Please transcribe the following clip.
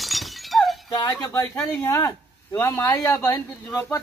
तो आके बैठल ही यहाँ, वहाँ माई या बहन के रोपत।